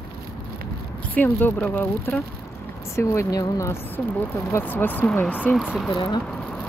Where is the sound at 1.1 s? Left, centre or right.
Left.